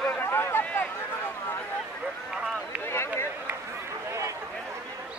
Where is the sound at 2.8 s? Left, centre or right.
Left.